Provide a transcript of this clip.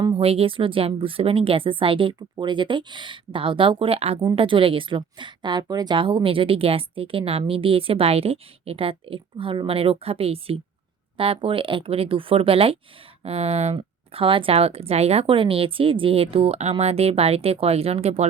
হয়ে গিয়েছিলো যে আমি বুঝতে পারিনি, গ্যাসের সাইডে একটু পড়ে যেতেই দাউ দাউ করে আগুনটা জ্বলে গেছিলো। তারপরে যা হোক মেজদি গ্যাস থেকে নামিয়ে দিয়েছে বাইরে, এটা একটু ভালো মানে রক্ষা পেয়েছি। তারপরে একবারে দুপুরবেলায় খাওয়ার জায়গা করে নিয়েছি, যেহেতু আমাদের বাড়িতে কয়েকজনকে বলা।